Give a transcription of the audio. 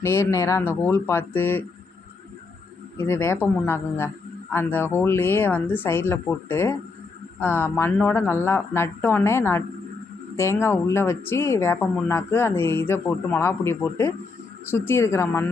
நேர் நேராக அந்த ஹோல் பார்த்து, இது வேப்ப புண்ணாக்குங்க, அந்த ஹோல்லையே வந்து சைடில் போட்டு மண்ணோடு நல்லா நட்டோடனே தேங்காய் உள்ளே வச்சு வேப்ப புண்ணாக்கு அந்த இதை போட்டு மிளகா பொடியை போட்டு சுற்றி இருக்கிற மண்ணை.